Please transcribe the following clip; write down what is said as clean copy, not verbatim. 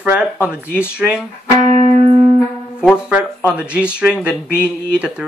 Fret on the D string, 4th fret on the G string, then B and E at the